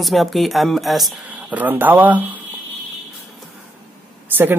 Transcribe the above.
में आपकी MS Randhawa, second.